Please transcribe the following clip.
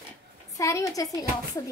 శారీ వచ్చేసి ఇలా వస్తుంది.